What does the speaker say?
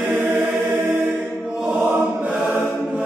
Van benne.